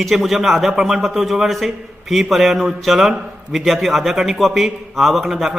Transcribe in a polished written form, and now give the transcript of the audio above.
નીચે મુજબના આધાર પ્રમાણપત્રો જોવા રહેશે. ફી ભર્યાનું ચલણ, વિદ્યાર્થીઓ આધાર કાર્ડની કોપી, આવકના દાખલા.